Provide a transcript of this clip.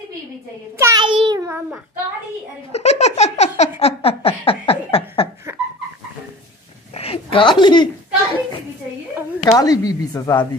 बीवी चाहिए? काली मामा। काली, अरे काली काली बीवी चाहिए। काली बीबी से शादी।